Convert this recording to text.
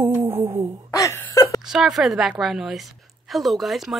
Sorry for the background noise. Hello guys, my